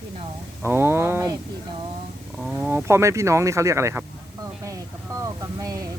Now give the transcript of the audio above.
พี่น้อง อ๋อ พ่อแม่พี่น้อง อ๋อพ่อแม่พี่น้องนี่เขาเรียกอะไรครับ พ่อแม่กับพ่อกับแม่